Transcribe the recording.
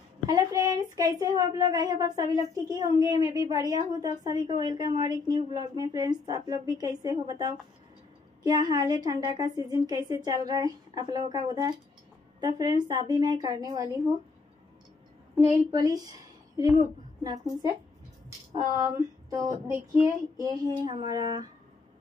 Hello friends, कैसे हो आप लोग? I hope आप सभी लोग ठीक ही होंगे। मैं भी बढ़िया हूँ। तो आप सभी को welcome और एक न्यू ब्लॉग में। फ्रेंड्स, तो आप लोग भी कैसे हो बताओ, क्या हाल है? ठंडा का सीजन कैसे चल रहा है आप लोगों का उधर? तो फ्रेंड्स, अभी मैं करने वाली हूँ nail polish remove नाखून से। तो देखिए, ये है हमारा।